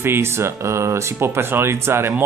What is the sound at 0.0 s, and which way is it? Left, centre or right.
Speech, right.